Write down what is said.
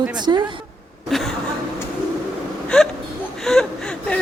হচ্ছে।